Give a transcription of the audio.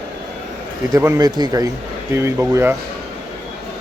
इथे पण मेथी काही, ती बघूया.